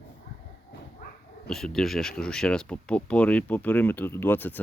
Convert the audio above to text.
Ось сюди ж я ж кажу ще раз, по периметру тут 20.